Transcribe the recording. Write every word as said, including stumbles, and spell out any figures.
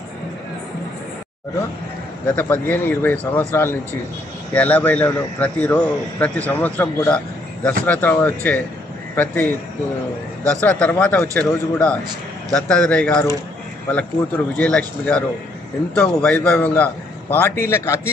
గత పదిహేను ఇరవై సంవత్సరాల నుంచి ఎలాబైలలో ప్రతి రో ప్రతి సంవత్సరం కూడా దసరా తర్వాత వచ్చే ప్రతి దసరా తర్వాత వచ్చే రోజు కూడా దత్తాత్రేయ గారు వాళ్ళ కూతురు విజయలక్ష్మి గారు ఎంతో వైభవంగా పార్టీలకు అతీ.